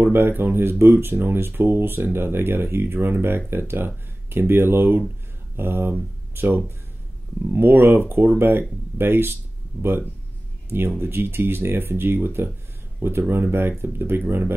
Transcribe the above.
Quarterback on his boots and on his pulls, and they got a huge running back that can be a load. So more of quarterback based, but you know the GTs and the F and G with the running back, the big running back.